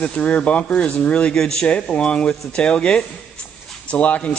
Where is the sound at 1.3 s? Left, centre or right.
Centre.